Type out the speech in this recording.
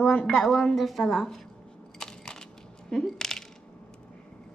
That one that fell off.